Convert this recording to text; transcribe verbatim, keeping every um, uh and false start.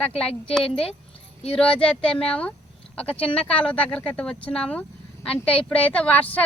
Like చేయండి. ఈ రోజైతే మేము ఒక చిన్న కాలువ దగ్గరికి అయితే వచ్చినాము. అంటే ఇప్పుడైతే వర్షాలు.